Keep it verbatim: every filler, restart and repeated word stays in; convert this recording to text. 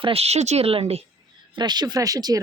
Fresh చీరలు అండి, fresh fresh చీరలు.